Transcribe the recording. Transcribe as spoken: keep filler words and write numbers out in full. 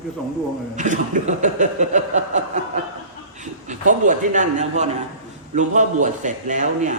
คือสองดวงเลย เขาบวชที่นั่นนะพ่อนะหลวงพ่อบวชเสร็จแล้วเนี่ย